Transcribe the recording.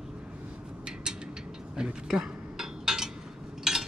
Elikkä.